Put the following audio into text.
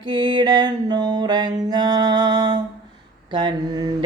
കിടന്നുറങ്ങാം. തന്റെ.